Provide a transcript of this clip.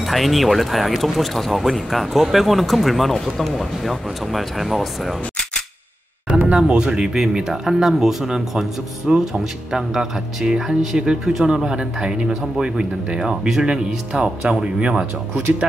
다이닝이 원래 다 양이 조금씩 더 적으니까 그거 빼고는 큰 불만은 없었던 것 같아요. 오늘 정말 잘 먹었어요. 한남모수 리뷰입니다. 한남모수는 권숙수 정식당과 같이 한식을 퓨전으로 하는 다이닝을 선보이고 있는데요. 미슐랭 2스타 업장으로 유명하죠. 굳이